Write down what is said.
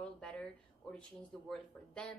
Better or to change the world for them.